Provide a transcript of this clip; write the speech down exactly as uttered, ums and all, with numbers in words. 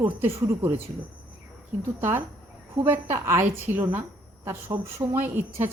করতে শুরু করেছিল, কিন্তু তার খুব একটা আয় ছিল না। তার সব সময় ইচ্ছা।